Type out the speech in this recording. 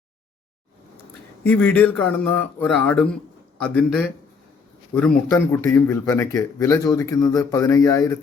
ഈ വീഡിയോയിൽ കാണുന്ന ഒരാടും അതിന്റെ ഒരു മുട്ടൻകുട്ടിയും വിൽപ്പനയ്ക്ക്. വില ചോദിക്കുന്നത് 15,000.